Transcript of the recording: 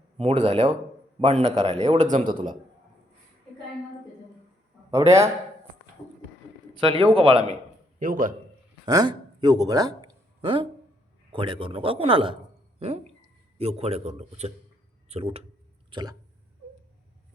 Mood झाल्यावर भांडणं करायला एवढंच जमतं तुला. बाबड्या, चल येऊ का बाळा मी? येऊ का? हां, येऊ का बाळा? हां, खोड्या करू नका कोणाला. हं? येऊ, खोड्या करू नको. चल चल, उठ, चला.